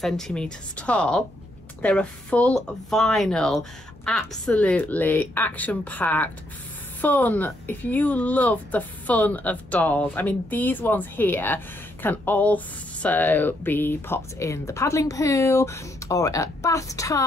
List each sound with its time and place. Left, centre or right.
0.0 s a woman's voice: centre